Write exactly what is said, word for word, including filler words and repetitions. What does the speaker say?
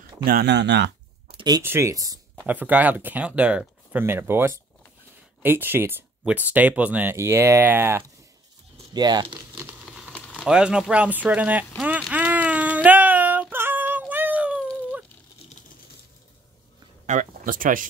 No, no, no. Eight sheets. I forgot how to count there for a minute, boys. Eight sheets with staples in it. Yeah. Yeah. Oh, there's no problem shredding that. Mm-mm, no. All right, let's try.